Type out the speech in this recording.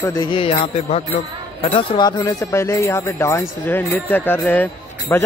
तो देखिए यहाँ पे भक्त लोग कथा शुरुआत होने से पहले ही यहाँ पे डांस जो है नृत्य कर रहे हैं।